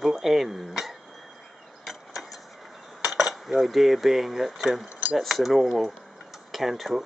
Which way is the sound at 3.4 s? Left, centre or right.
Centre.